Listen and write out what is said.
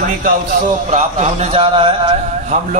का उत्सव प्राप्त होने जा रहा है। हम लोग।